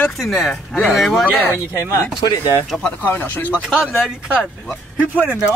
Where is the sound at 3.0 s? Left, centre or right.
Left.